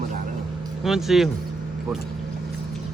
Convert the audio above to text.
มันสี่ พุ่น